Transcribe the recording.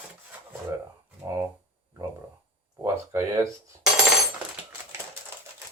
Cholera. No, dobra. Płaska jest.